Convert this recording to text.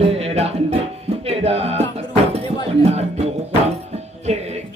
Eda nde, eda kona turang. Cek.